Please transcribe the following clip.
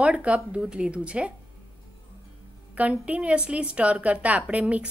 1.5 cup દૂધ લીધું છે. કન્ટિન્યુઅસલી સ્ટર કરતાં આપણે મિક્સ.